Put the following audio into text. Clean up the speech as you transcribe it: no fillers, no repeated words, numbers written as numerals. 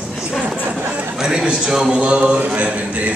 My name is Joe Malone. I have been Dave